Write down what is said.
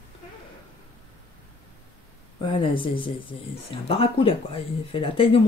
Voilà, c'est un barracuda, quoi. Il fait la taille de mon